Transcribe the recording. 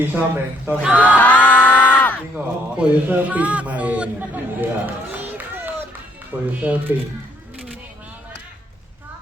ชอบไหมชอบไหม จริงเหรอ โปรดิวเซอร์ปิงมาเองอะเดี๋ยว โปรดิวเซอร์ปิง